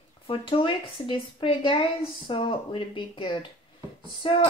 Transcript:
For 2 weeks this spray, guys, so will be good. So.